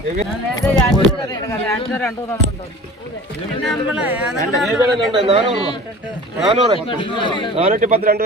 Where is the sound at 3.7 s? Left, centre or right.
Centre.